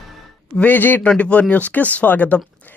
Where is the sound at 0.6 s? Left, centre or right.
Left.